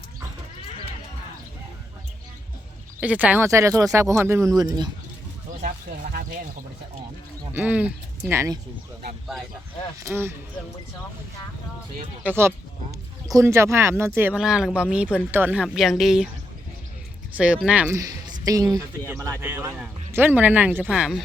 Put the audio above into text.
ຈະຖ່າຍຮອດໃສແລ້ວ ໂທລະສັບກໍຮ້ອນເປັນວຶ່ນໆຢູ່. โทรศัพท์เครื่องราคาแพง เขาบ่ได้ใช้ออน น่ะนี่ เครื่อง 12,000 13,000 ก็ขอบคุณเจ้าภาพเนาะ เจ๊มาลา แล้วก็บ่าวมีเพิ่นต้อนรับอย่างดี เสิร์ฟน้ำสติง เจ๊มาลาจนบ่ได้นั่ง จนบ่ได้นั่งเจ้าภาพ